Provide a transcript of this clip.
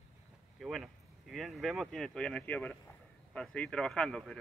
Que bueno, si bien vemos tiene todavía energía para seguir trabajando, pero.